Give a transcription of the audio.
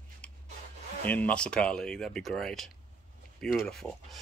In Muscle Car League, that'd be great. Beautiful.